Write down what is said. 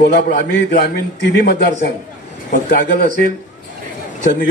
कोल्हापूर आम्ही ग्रामीण तिन्ही मतदारसंघ, मग कागल असेल, चंदगड.